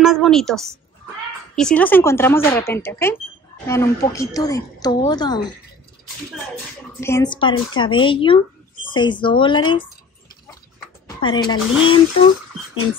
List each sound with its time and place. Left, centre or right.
0.0 s a woman's voice: centre
7.0 s a woman's voice: centre
11.1 s a woman's voice: centre